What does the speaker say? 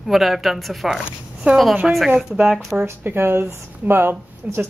what I've done so far. So I'll show you guys the back first because, well, it's just